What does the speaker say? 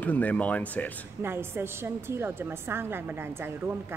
Their mindset. ใน session ที่เราจะมาสร้างแรงบันดาลใจร่วมกัน